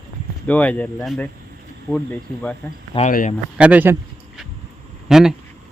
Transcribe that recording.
દોવાઈ જાય એટલે અંદર પૂર દઈશું પાછા થાળિયામાં. કાઢે છે ને, હે ને?